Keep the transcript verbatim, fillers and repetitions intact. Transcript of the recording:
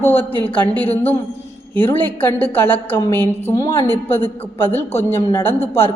அனுபவத்தில் கண்டிருந்தும் இருளைக் கண்டு கலக்கம் ஏன்? சும்மா நிற்பதுக்குப் பதில் கொஞ்சம் நடந்து பார்க்க.